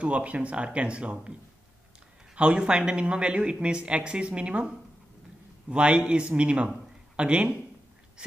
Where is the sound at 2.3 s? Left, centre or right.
Right.